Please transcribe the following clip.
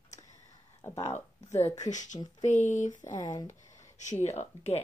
about the Christian faith, and she'd get